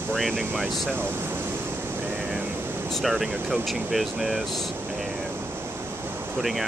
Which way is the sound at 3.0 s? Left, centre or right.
Centre.